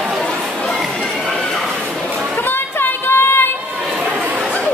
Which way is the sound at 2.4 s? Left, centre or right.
Left.